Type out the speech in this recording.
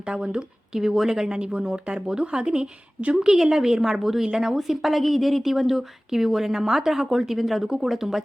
ಒಂದು ಕಿವಿ ಓಲೆಗಳನ್ನ ನೀವು ನೋಡ್ತಾ ಇರ್ಬೋದು. ಹಾಗೆಯೇ ಜುಮ್ಕಿಗೆಲ್ಲ ವೇರ್ ಮಾಡ್ಬೋದು. ಇಲ್ಲ ನಾವು ಸಿಂಪಲಾಗಿ ಇದೇ ರೀತಿ ಒಂದು ಕಿವಿ ಓಲೆನ ಮಾತ್ರ ಹಾಕೊಳ್ತೀವಿ ಅಂದರೆ ಅದಕ್ಕೂ ಕೂಡ ತುಂಬ.